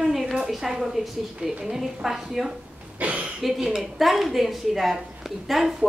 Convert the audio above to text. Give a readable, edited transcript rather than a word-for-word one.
Negro es algo que existe en el espacio, que tiene tal densidad y tal fuerza.